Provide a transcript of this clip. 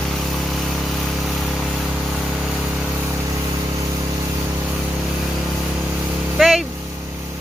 Babe!